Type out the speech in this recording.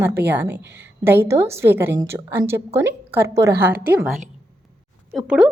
సమర్పయామి, దయతో స్వీకరించు అని చెప్పుకొని కర్పూర హారతి ఇవ్వాలి. ఇప్పుడు.